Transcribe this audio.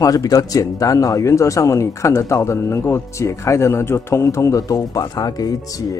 话是比较简单啊，原则上呢，你看得到的，能够解开的呢，就通通的都把它给解。